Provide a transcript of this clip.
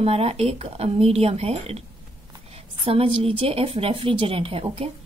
हमारा एक मीडियम है, समझ लीजिए एफ रेफ्रिजरेंट है, ओके।